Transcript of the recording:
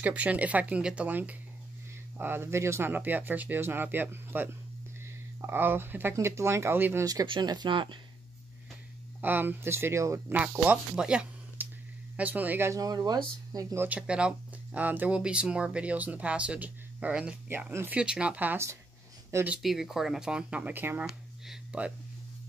Description if I can get the link. The video's not up yet. First video's not up yet, but if I can get the link, I'll leave it in the description. If not, this video would not go up. But yeah, I just want to let you guys know what it was. You can go check that out. There will be some more videos in the passage, or in the future, not past. It'll just be recorded on my phone, not my camera. But.